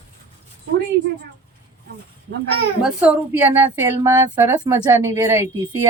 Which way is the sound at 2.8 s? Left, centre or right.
Centre.